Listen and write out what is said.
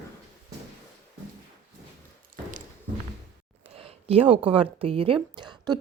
Я у квартирі. Тут.